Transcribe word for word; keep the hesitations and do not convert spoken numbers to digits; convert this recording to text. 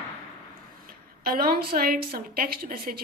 Alongside some text messages.